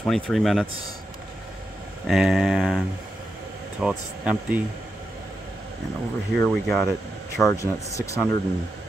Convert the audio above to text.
23 minutes and until it's empty. And over here we got it charging at 600 and